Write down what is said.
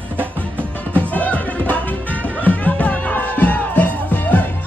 So long, everybody.